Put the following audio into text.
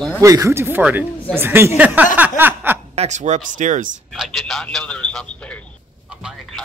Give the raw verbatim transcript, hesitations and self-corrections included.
Wait, who farted? Max, we're upstairs. I did not know there was an upstairs. I'm buying a